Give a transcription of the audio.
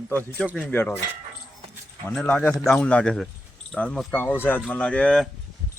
તો સીચો કઈ બેઠો છે. મને લાગે છે ડાઉન લાગે છે. દાલમાં કાળો છે આજ મને લાગે.